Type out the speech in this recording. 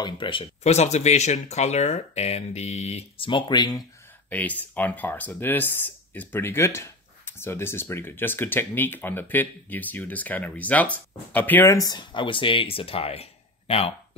Impression. First observation, color and the smoke ring is on par. So this is pretty good. So this is pretty good. Just good technique on the pit gives you this kind of results. Appearance, I would say, is a tie. Now,